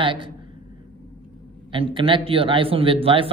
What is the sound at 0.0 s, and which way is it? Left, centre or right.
Speech, centre.